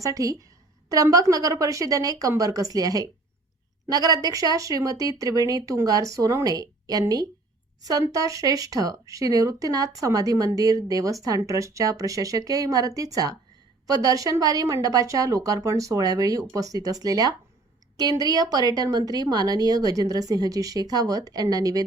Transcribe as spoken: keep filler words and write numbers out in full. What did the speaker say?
साठी त्र्यंबक नगर परिषदेने कंबर कसली आहे. नगराध्यक्षा श्रीमती त्रिवेणी तुंगार सोनवणे यांनी संत श्रेष्ठ श्री निवृत्तीनाथ समाधी मंदिर देवस्थान ट्रस्टच्या प्रशासकीय इमारतीचा व दर्शनबारी मंडपाच्या लोकार्पण सोहळ्यावेळी उपस्थित असलेल्या केंद्रीय पर्यटन मंत्री माननीय गजेंद्र सिंहजी शेखावत यांना निवेदन.